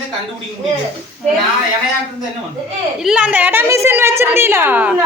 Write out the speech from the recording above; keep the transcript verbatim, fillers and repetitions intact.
கண்டுபிடிக்க முடியுது. நான் இணையாட்டு இருந்தா என்ன பண்றது? இல்ல, அந்த இடம் மிஷின் வச்சிருந்தீங்களா?